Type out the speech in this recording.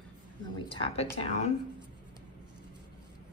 And then we tap it down.